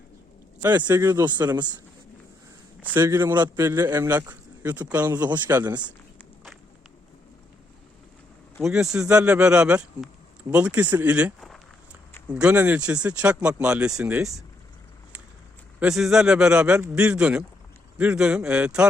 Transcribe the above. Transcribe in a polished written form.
Evet sevgili dostlarımız, sevgili Murat Belli Emlak YouTube kanalımıza hoş geldiniz. Bugün sizlerle beraber Balıkesir ili Gönen ilçesi Çakmak Mahallesi'ndeyiz. Ve sizlerle beraber bir dönüm tarla.